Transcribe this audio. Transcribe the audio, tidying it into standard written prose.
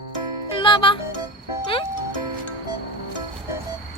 일로 와봐. 응?